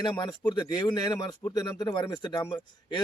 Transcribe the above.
మనస్ఫూర్తి దేవుని అయినా మనస్ఫూర్తి నమ్మితేనే వరం ఇస్తాడు.